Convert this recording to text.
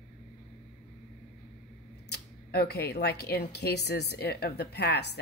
Okay, like in cases of the past.